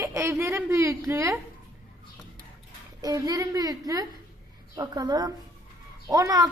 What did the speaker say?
Evlerin büyüklüğü bakalım. 16.